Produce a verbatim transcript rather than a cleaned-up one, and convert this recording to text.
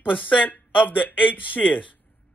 Percent of the ape shares.